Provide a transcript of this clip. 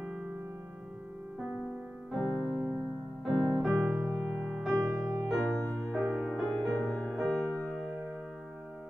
(no speech)